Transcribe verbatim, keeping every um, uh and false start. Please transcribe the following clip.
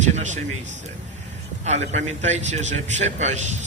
Nasze miejsce. Ale pamiętajcie, że przepaść.